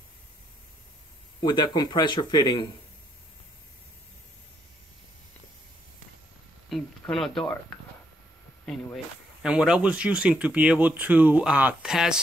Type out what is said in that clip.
With the compressor fitting. Kind of dark. Anyway, and what I was using to be able to test